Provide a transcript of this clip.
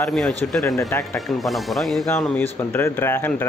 ஆர்மியை வச்சுட்டு ரெண்டு அட்டாக் டக்குன்னு பண்ண போகிறோம். இதுக்காக நம்ம யூஸ் பண்ணுறது டிராகன்.